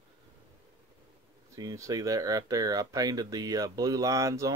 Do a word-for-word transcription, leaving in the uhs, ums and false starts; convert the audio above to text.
So you can see that right there. I painted the uh, blue lines on.